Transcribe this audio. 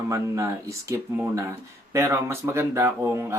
Naman na skip muna. Pero mas maganda kung